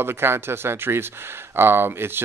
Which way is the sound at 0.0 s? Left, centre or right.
Right.